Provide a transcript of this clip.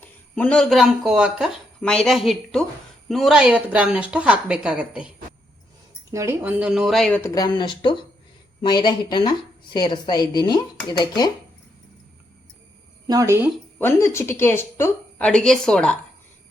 300 gram ಕೋವಾಕ ಮೈದಾ ಹಿಟ್ಟು 150 ಗ್ರಾಮ್ನಷ್ಟು ಹಾಕಬೇಕಾಗತ್ತೆ. ನೋಡಿ, ಒಂದು 150 ಗ್ರಾಮ್ನಷ್ಟು ಮೈದಾ ಹಿಟ್ಟನ್ನು ಸೇರಿಸ್ತಾ ಇದ್ದೀನಿ ಇದಕ್ಕೆ. ನೋಡಿ, ಒಂದು ಚಿಟಿಕೆಯಷ್ಟು ಅಡುಗೆ ಸೋಡಾ.